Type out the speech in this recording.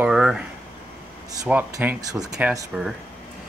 Or swap tanks with Casper.